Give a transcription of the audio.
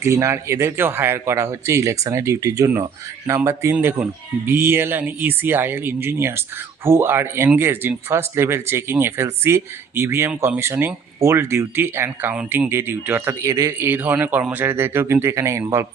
Cleaner, এদেরকেও higher করা হচ্ছে ইলেকশনের ডিউটির জন্য। নাম্বার 3 দেখুন, BEL and ECIL engineers who are engaged in first level checking FLC, EVM commissioning, poll duty and counting day duty। অর্থাৎ এদের এই ধরনের কর্মচারীদেরকেও কিন্তু এখানে ইনভলভ।